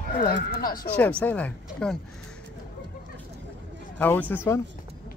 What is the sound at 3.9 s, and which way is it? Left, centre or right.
Speech, centre.